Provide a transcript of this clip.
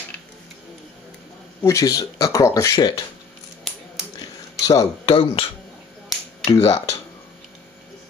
Which is a crock of shit. So don't do that.